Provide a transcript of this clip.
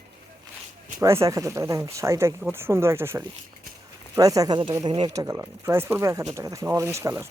Price 1000 টাকা। দেখেন শাড়িটা কি কত সুন্দর একটা শাড়ি, প্রাইস 1000 টাকা। দেখেন একটা কালার, প্রাইস পড়বে 1000 টাকা। দেখেন অরেঞ্জ কালার।